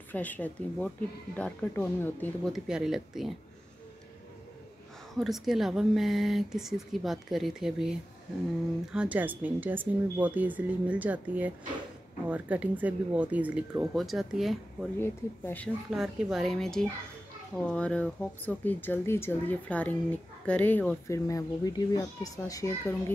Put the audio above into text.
Fresh रहती हैं, बहुत ही डार्कर टोन में होती हैं तो बहुत ही प्यारी लगती हैं। और उसके अलावा मैं किस चीज़ की बात कर रही थी अभी, हाँ जैस्मिन। जैस्मिन भी बहुत ही ईज़िली मिल जाती है और कटिंग से भी बहुत ईज़िली ग्रो हो जाती है। और ये थी पैशन फ्लावर के बारे में जी। और होप्स हो कि जल्दी जल्दी ये फ्लावरिंग करे और फिर मैं वो वीडियो भी आपके साथ शेयर करूँगी।